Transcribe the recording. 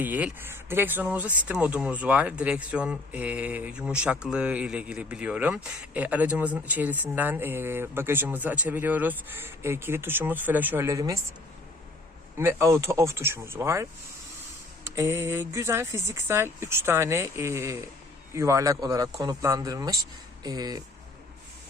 Değil. Direksiyonumuzda City modumuz var. Direksiyon yumuşaklığı ile ilgili biliyorum. Aracımızın içerisinden bagajımızı açabiliyoruz. Kilit tuşumuz, flaşörlerimiz ve auto off tuşumuz var. Güzel fiziksel 3 tane yuvarlak olarak konumlandırılmış.